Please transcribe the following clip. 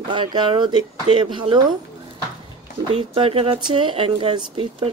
বার্গারও দেখতে ভালো, beef burger আছে, অ্যাঙ্গাস বিফ।